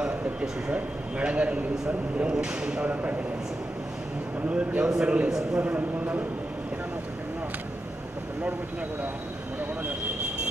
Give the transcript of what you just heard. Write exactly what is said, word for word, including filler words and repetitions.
Deputation sir, madam గారు leave sir, ముగ్గురం ఓట్లు మిగతా వాళ్ళంతా అటెండెన్స్. ఎవరు సెలవు లేదు సార్. ఒక చిన్న ఒక పిల్లోడికి వచ్చినా కూడా కూడా కూడా చేస్తారు.